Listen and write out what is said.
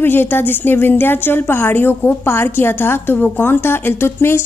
विजेता जिसने विंध्याचल पहाड़ियों को पार किया था, तो वो कौन था? इल्तुतमिश,